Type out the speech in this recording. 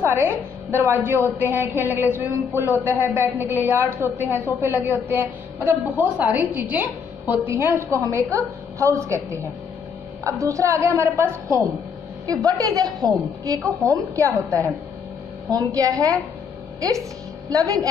सारे दरवाजे होते हैं, खेलने के लिए स्विमिंग पूल होता है, बैठने के लिए यार्ड्स होते हैं, सोफे लगे होते हैं, मतलब बहुत सारी चीज़ें होती हैं, उसको हम एक हाउस कहते हैं। अब दूसरा आ गया हमारे पास होम, कि what is a home, कि एक होम क्या होता है। होम क्या है? It's loving.